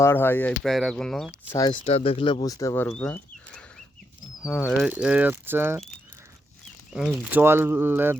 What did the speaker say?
হয় এই পায়রাগুলো, সাইজটা দেখলে বুঝতে পারবে। হ্যাঁ, এই হচ্ছে জলের।